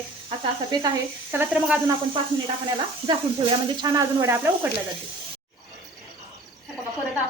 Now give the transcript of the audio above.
असा असा बेत आहे. चला तर मग अजून आपण 5 मिनिट आपण याला झाकून ठेवूया, म्हणजे छान अजून वड्या आपल्या उकडल्या जातील. हे बघा, परत.